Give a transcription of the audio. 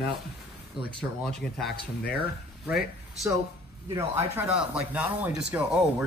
Out, like start launching attacks from there, right? So, you know, I try to like not only just go, oh, we're